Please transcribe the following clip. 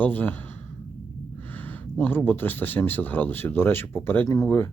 Показує, ну, грубо 370 градусів. До речі, в попередньому.